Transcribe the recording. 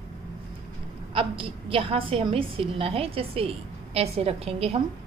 अब यहाँ से हमें सिलना है, जैसे ऐसे रखेंगे हम।